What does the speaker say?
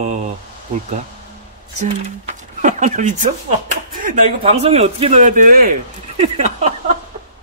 볼까? 짠. 나 미쳤어. 나 이거 방송에 어떻게 넣어야 돼?